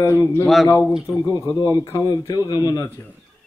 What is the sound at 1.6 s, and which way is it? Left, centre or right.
A man's voice, left.